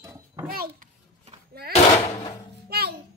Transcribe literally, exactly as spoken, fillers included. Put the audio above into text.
Này. Này.